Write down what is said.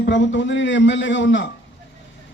ప్రభుత్వం ఉంది, నేను ఎమ్మెల్యేగా ఉన్నా.